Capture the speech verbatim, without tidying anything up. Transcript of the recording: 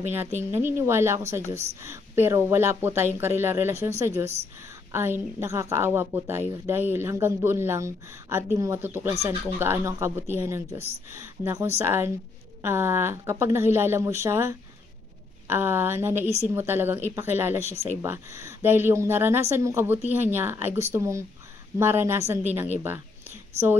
Nating naniniwala ako sa Diyos, pero wala po tayong karela-relasyon sa Diyos, ay nakakaawa po tayo dahil hanggang doon lang at di mo matutuklasan kung gaano ang kabutihan ng Diyos, na kung saan uh, kapag nakilala mo siya, uh, nanaisin mo talagang ipakilala siya sa iba dahil yung naranasan mong kabutihan niya ay gusto mong maranasan din ng iba. So,